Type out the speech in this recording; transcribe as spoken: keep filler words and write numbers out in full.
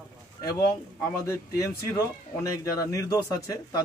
এবং আমাদের টিএমসিরও অনেক যারা নির্দোষ আছে।